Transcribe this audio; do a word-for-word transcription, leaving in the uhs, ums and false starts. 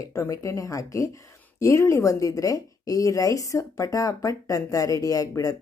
ಟೊಮೆಟೊನೇ ಹಾಕಿ. ಈರುಳ್ಳಿ ಒಂದಿದ್ರೆ ಈ ರೈಸ್ ಪಟಾಪಟ್ ಅಂತ ರೆಡಿಯಾಗಿಬಿಡುತ್ತೆ.